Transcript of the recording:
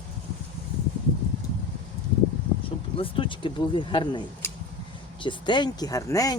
Щоб листочки були гарненькі. Чистенькі, гарненькі.